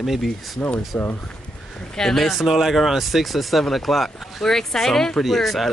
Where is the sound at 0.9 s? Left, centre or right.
Left.